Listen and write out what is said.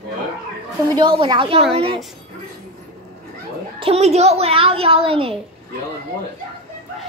What? Can we do it without y'all in it? What? Can we do it without y'all in it? Yelling what?